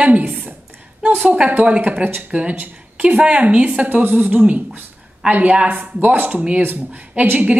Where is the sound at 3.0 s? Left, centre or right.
Right.